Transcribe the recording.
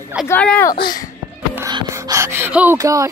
I got out. Oh God.